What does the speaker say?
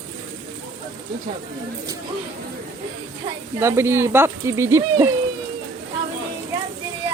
Dabidi bap dibi dip.